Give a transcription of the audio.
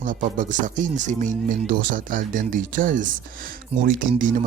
Na pabagsakin si Maine Mendoza at Alden Richards. Ngunit hindi naman